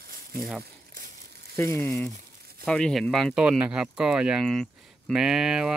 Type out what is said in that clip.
นี่ครับ ซึ่ง เท่าที่เห็นบางต้นนะครับ ก็ยังแม้ว่า